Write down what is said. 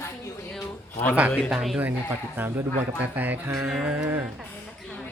ฝากติดตามด้วยนี่ฝากติดตามด้วยดูบอลกับกาแฟค่ะ ฝากด้วยนะคะ